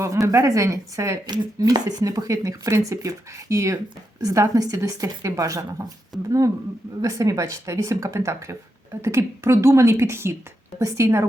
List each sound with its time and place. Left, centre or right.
0.0 s a woman's voice: right
7.0 s speech: right